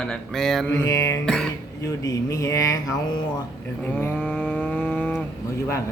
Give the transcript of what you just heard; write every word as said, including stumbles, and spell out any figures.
แม่น มีแฮงอยู่ดีมีแฮงเฮาจัง อ๋อ ซี่แหม บ่อยู่บ้าน.